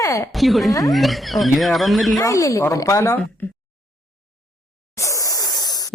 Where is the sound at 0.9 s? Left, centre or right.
Centre.